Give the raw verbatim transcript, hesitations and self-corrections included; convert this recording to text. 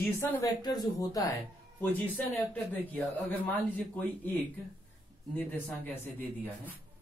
Position vector जो होता है, पोजीशन वेक्टर देखिए, अगर मान लीजिए कोई एक निर्देशांक ऐसे दे दिया है।